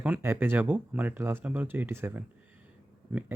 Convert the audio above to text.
এখন অ্যাপে যাব। আমার একটা লাস্ট নাম্বার হচ্ছে 87। আমি।